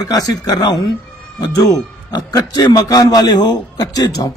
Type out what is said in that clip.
प्रकाशित कर रहा हूं, जो कच्चे मकान वाले हो, कच्चे झोंपड़े।